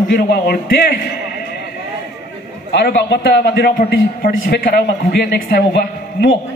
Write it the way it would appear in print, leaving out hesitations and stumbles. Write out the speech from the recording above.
Ode. Aro bang·bata manderang participate ka·na man·kugen next time-oba. Mo.